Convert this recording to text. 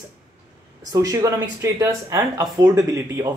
Socioeconomic status and affordability of